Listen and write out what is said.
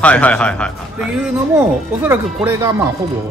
っていうのも、おそらくこれがまあほぼ。